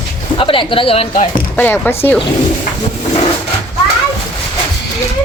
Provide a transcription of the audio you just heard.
เอาไปแดกตัวนั้นเกิดมันก่อน ปลาแดกปลาซิว